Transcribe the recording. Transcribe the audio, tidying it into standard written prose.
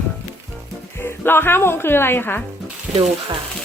รอ5 โมงคืออะไรคะ ดูค่ะ